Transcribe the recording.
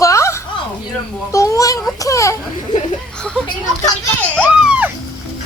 거야? 이름 뭐? 너무 행복해. 행복하지?